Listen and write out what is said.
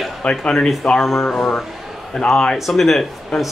Like underneath the armor or an eye, something that